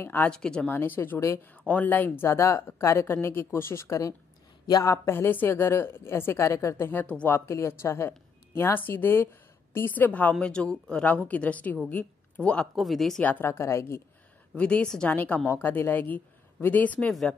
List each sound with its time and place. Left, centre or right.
0.0 s speech: left
0.3 s speech: centre
0.7 s speech: left
2.2 s a woman's voice: left
4.6 s a woman's voice: left
4.9 s a woman's voice: left
10.4 s speech: centre
12.7 s speech: centre
13.2 s speech: left
13.5 s a woman's voice: left
14.5 s speech: centre